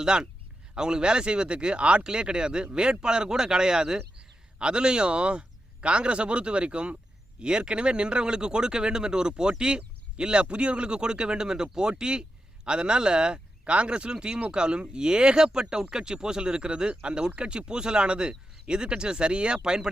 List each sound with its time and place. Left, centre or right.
0.0 s speech: centre